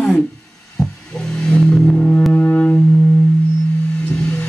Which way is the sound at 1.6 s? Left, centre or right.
Centre.